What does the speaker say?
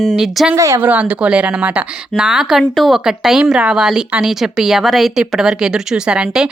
నిజంగా ఎవరు అందుకోలేరనమాట. నాకంటూ ఒక టైం రావాలి అని చెప్పి ఎవరైతే ఇప్పటివరకు ఎదురు చూసారంటే.